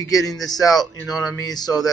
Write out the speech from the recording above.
Getting this out, you know what I mean, so that.